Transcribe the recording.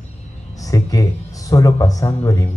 Sé que solo pasando el